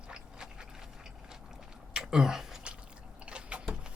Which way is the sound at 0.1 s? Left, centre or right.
Centre.